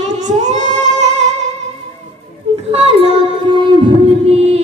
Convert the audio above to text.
ଗଲ କାଏଁ ଭୁଲି।